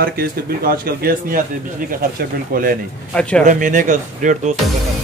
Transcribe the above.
के इसके बिल्कुल आजकल गैस नहीं आती, बिजली का खर्चा बिल्कुल है नहीं। अच्छा। पूरा महीने का 150-200 रुपये।